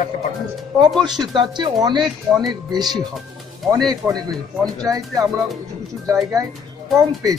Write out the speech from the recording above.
অবশ্যই তার চেয়ে অনেক অনেক বেশি হবে, অনেক অনেক বেশি। পঞ্চায়েতে আমরা কিছু কিছু জায়গায় কম পেয়েছি।